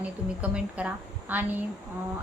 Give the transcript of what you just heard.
तुम्ही कमेंट करा आणि.